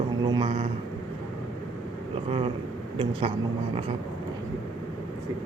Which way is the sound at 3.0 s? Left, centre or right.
Centre.